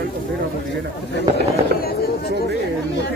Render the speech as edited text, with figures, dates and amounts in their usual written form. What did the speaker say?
Obrera Boliviana sobre el.